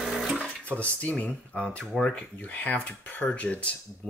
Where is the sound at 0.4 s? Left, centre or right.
Left.